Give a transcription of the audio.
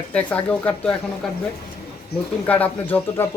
Tax আগেও কাটতো, এখনও কাটবে। নতুন কার্ড আপনি যতটা।